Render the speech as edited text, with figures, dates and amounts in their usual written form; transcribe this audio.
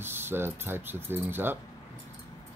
Types of things up.